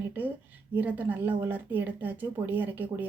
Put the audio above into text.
ஈரத்தை நல்லா உலர்த்தி எடுத்தாச்சு. பொடி அரைக்கக்கூடிய.